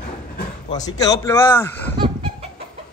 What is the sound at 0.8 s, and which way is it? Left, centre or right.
Speech, centre.